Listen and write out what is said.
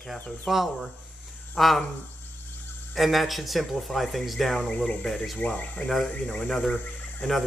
Cathode follower. And that should simplify things down a little bit as well. Another, you know, another